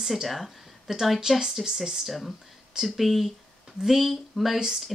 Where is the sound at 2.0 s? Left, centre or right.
Centre.